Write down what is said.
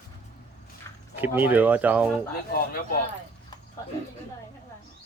คลิปนี้เดี๋ยวเราจะเอา นึกออกแล้วบอก ขออีกหน่อยข้างหลัง